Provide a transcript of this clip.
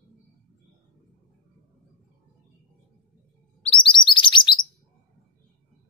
(no speech)